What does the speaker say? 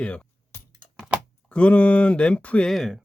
그거는 램프에.